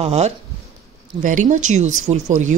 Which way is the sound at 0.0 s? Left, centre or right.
Right.